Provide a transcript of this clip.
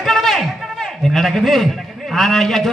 என்ன நடக்குது? ஆனா ஐயா.